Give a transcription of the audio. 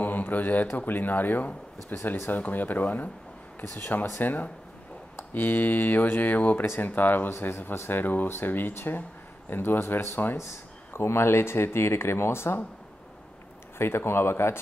Um projeto culinário especializado em comida peruana que se chama Cena. E hoje eu vou apresentar a vocês a fazer o ceviche em duas versões, com uma leche de tigre cremosa feita com abacate.